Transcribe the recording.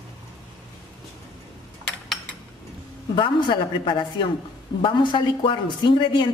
Vamos a la preparación. Vamos a licuar los ingredientes.